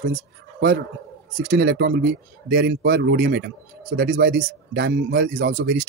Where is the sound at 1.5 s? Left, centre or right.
Right.